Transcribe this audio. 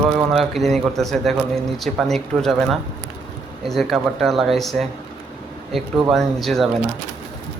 ওনারা ক্লিনিং করতেছে। দেখুন, এই নিচে পানি একটু যাবে না, এই যে কাভারটা লাগাইছে, একটু পানি নিচে যাবে না।